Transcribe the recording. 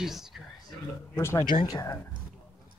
Jesus Christ. Where's my drink at?